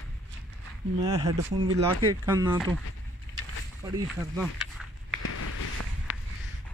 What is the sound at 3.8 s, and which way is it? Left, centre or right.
Speech, centre.